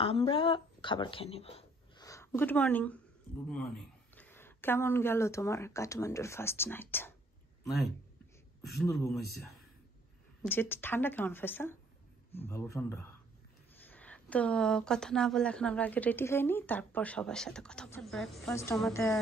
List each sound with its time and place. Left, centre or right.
0.0 s speech: centre
4.1 s speech: centre
8.9 s a woman's voice: centre
10.4 s a woman's voice: centre